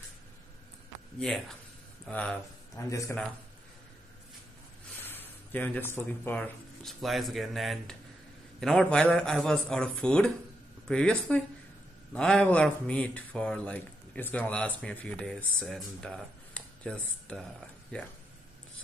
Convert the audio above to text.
Yeah, I'm just looking for supplies again. And you know what? While I was out of food previously, now I have a lot of meat for like, it's gonna last me a few days, and yeah.